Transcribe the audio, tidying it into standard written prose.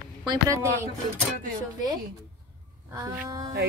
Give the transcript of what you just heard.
Põe pra dentro. Deixa eu ver. Aqui. Ah. Aí.